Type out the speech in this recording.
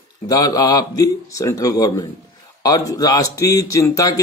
The of the central government. और राष्ट्रीय चिंता के।